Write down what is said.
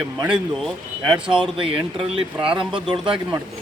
ಮಣಿದು 2008ರಲ್ಲಿ ಪ್ರಾರಂಭ ದೊಡ್ಡದಾಗಿ ಮಾಡಿದ್ರು.